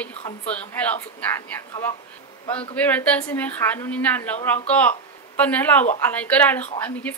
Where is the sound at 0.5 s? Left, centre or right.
Centre.